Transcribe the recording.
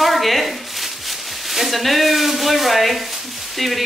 Target. It's a new Blu-ray DVD.